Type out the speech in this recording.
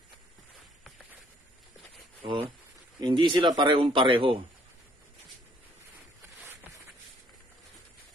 Oh, hindi sila parehong-pareho.